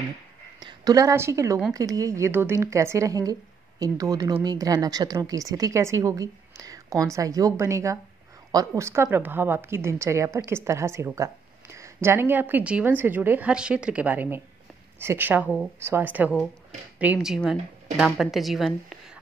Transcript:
में। तुला राशि के लोगों के लिए ये 2 दिन कैसे रहेंगे, इन 2 दिनों में ग्रह नक्षत्रों की स्थिति कैसी होगी, कौन सा योग बनेगा और उसका प्रभाव आपकी दिनचर्या पर किस तरह से होगा, जानेंगे आपके जीवन से जुड़े हर क्षेत्र के बारे में। शिक्षा हो, स्वास्थ्य हो, प्रेम जीवन, दाम्पत्य जीवन,